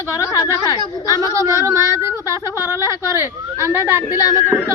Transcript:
বড় খাজা খায়, আমাকে বড় মায়া জীবত আছে, পড়ালেখা করে, আমরা ডাক দিলে আমাকে।